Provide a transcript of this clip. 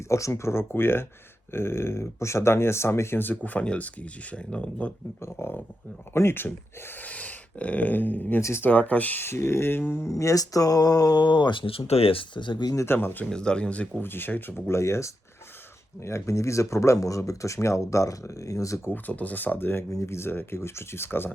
O czym prorokuje posiadanie samych języków anielskich dzisiaj? No, o niczym. Więc jest to jakaś, jest to właśnie, czym to jest? To jest jakby inny temat, czym jest dar języków dzisiaj, czy w ogóle jest. Jakby nie widzę problemu, żeby ktoś miał dar języków, co do zasady, jakby nie widzę jakiegoś przeciwwskazania.